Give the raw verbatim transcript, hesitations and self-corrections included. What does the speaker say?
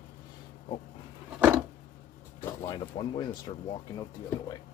Oh, got lined up one way and started walking out the other way.